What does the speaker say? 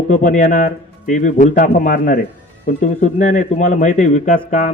लोक पण येणार, ते बी भूलताफा मारणार आहे. पण तुम्ही सुज्ञान आहे, तुम्हाला माहिती आहे विकास काम.